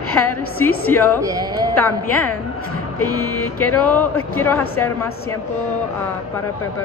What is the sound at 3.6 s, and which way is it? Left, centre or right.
Speech, left.